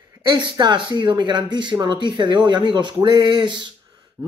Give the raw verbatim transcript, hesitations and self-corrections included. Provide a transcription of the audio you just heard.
Esta ha sido mi grandísima noticia de hoy, amigos culés.